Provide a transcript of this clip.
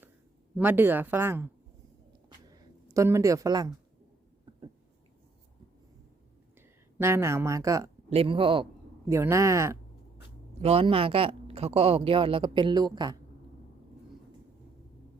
มะเดื่อฝรั่ง ต้นมะเดื่อฝรั่ง หน้าหนาวมาก็เล็มเขาออก เดี๋ยวหน้า ร้อนมาก็เขาก็ออกยอดแล้วก็เป็นลูกค่ะ